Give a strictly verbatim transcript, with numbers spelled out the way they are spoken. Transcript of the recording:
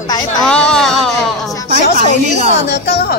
白白哦哦哦哦。小丑鱼的话呢，刚好。